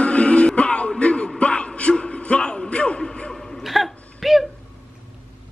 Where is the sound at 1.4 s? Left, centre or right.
Left.